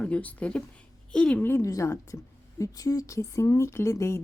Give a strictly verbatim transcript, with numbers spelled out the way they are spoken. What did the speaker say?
Gösterip elimle düzelttim. Ütüyü kesinlikle değdirmedim.